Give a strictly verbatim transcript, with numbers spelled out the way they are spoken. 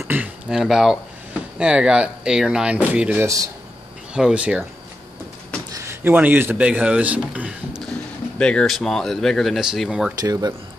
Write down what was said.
And about, yeah, I got eight or nine feet of this hose here. You want to use the big hose. Bigger, small, bigger than this is even work too, but.